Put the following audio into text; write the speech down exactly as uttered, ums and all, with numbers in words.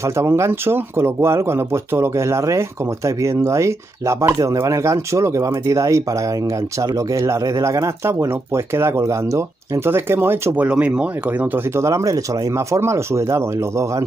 Faltaba un gancho, con lo cual cuando he puesto lo que es la red, como estáis viendo ahí, la parte donde va en el gancho, lo que va metida ahí para enganchar lo que es la red de la canasta, bueno, pues queda colgando. Entonces, ¿qué hemos hecho? Pues lo mismo, he cogido un trocito de alambre, le he hecho la misma forma, lo he sujetado en los dos ganchos.